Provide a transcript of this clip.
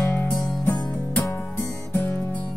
(no speech)